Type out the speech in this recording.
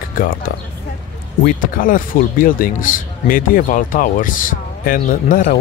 Garda. With colorful buildings, medieval towers, and narrow